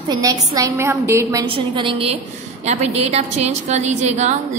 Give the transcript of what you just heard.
फिर next line में हम डेट मेंशन करेंगे। यहाँ पे डेट आप चेंज कर लीजिएगा।